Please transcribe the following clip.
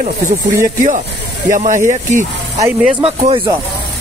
Fiz um furinho aqui, ó, e amarrei aqui. Aí mesma coisa, ó.